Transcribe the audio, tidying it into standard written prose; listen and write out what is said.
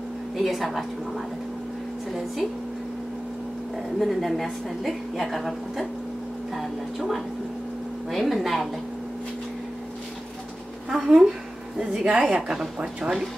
እየሰራችሁ ነው ማለት ነው። ስለዚህ ምን እንደሚያስፈልግ ያቀረብኩትን ታያላችሁ ማለት ነው፣ ወይም እናያለን። አሁን እዚህ ጋር ያቀረብኳቸው አሉ።